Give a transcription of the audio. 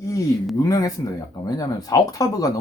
유명했습니다. 약간 왜냐면 4옥타브가 너무.